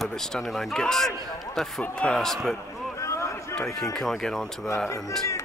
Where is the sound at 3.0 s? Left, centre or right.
Left.